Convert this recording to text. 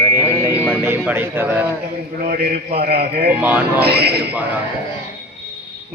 அவரே விண்ணையும் மண்ணையும் படைத்தவர். உங்களோடு இருப்பாராக. உம் ஆன்மாவோடு இருப்பாராக.